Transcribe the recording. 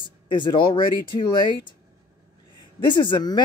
Is it already too late? This is a